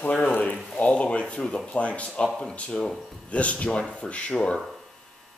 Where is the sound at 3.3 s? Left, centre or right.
Left.